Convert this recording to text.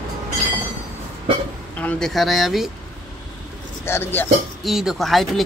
हम दिखा रहे हैं अभी इधर गया, ये देखो हाइड्रोलिक।